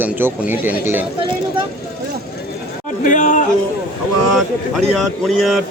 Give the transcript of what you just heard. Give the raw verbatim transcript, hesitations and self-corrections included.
એકદમ ચોખ્ખું, neat and clean. હવા આઠ, સાડી આઠ, પોણી આઠ.